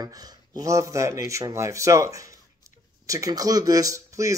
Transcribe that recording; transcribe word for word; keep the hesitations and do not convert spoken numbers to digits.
Love that nature in life. So, to conclude this, please.